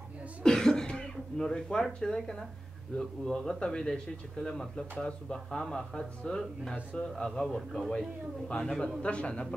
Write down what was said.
نو required چې دی که نه، هغه ته ویلی شي چې کله مطلب تاسو به خامخا څه نه څه هغه ورکوئ، خانه به تشه نه.